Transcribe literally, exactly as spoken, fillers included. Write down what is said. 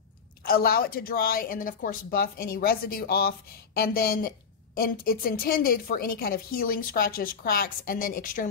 Allow it to dry, and then of course buff any residue off. And then and it's intended for any kind of healing scratches, cracks, and then extremely